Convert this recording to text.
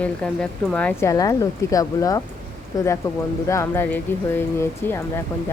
Welcome back to my channel Latika blog. তো দেখো বন্ধুরা, আমরা রেডি হয়ে নিয়েছি, আমরা এখন।